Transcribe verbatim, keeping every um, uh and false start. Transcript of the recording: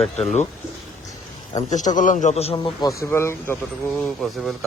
একটা লুক। আমি চেষ্টা করলাম যত সম্ভব পসিবল, যতটুকু পসিবল।